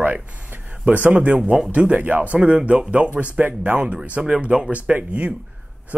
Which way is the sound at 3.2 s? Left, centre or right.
Right.